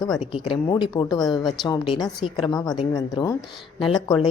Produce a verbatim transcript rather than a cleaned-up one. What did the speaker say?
வதக்கிக்கிறேன். மூடி போட்டு வ வச்சோம் அப்படின்னா சீக்கிரமாக வதங்கி வந்துடும். நல்லா கொலை.